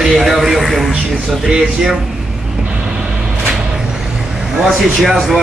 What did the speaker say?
Андрей Гаврилкин мчится третьим. Ну а сейчас два.